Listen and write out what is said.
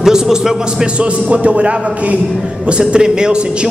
Deus mostrou algumas pessoas enquanto eu orava aqui. Você tremeu, sentiu.